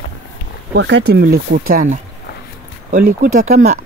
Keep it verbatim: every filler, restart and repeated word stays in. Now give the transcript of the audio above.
Wakati mlikutana, ulikuta kama.